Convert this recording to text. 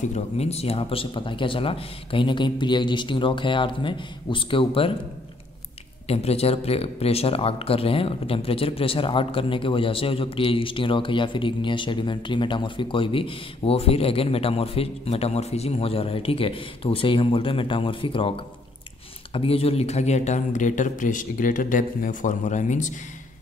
Rock. Means यहाँ पर से पता क्या चला, कहीं ना कहीं pre existing rock है अर्थ में, उसके ऊपर temperature pressure act कर रहे हैं, और temperature pressure act करने की वजह से जो pre existing rock है या फिर igneous, sedimentary, metamorphic कोई भी, वो फिर अगेन मेटामॉर्फिज्म हो जा रहा है, ठीक है। तो उसे ही हम बोलते हैं मेटामॉर्फिक रॉक। अब ये जो लिखा गया term greater depth में फॉर्म हो रहा है, मीन्स।